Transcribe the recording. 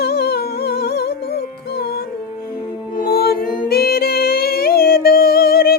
অনুক্ষণ মন্দিরে।